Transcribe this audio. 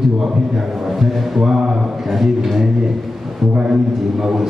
Waphinda wadlala ingxenye okanye indima.